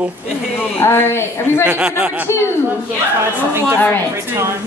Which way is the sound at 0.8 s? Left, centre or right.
Left.